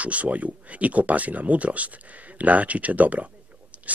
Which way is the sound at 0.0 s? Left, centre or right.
Right.